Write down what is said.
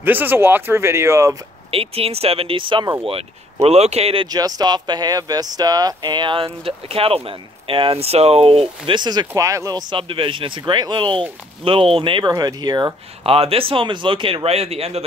This is a walkthrough video of 1870 Summerwood. We're located just off Bahia Vista and Kettleman. And so this is a quiet little subdivision. It's a great little neighborhood here. This home is located right at the end of the